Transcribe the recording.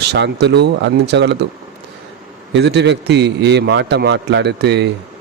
శాంతులు అందించగలదు. ఎదుటి వ్యక్తి ఏ మాట మాట్లాడితే